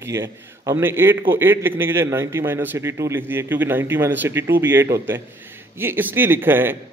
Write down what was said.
किया है। हमने 8 को 8 लिखने के बजाय 90 माइनस 82 लिख दिया, क्योंकि 90 माइनस 82 भी 8 होता है। ये इसलिए लिखा है।